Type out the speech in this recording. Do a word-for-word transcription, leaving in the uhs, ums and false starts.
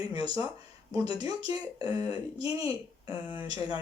Verilmiyorsa burada diyor ki e, yeni e, şeyler.